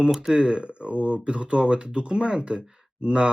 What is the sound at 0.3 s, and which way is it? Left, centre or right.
Speech, right.